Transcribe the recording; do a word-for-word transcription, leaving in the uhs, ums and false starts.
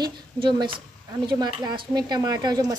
जो मस हमें जो लास्ट में टमाटर जो।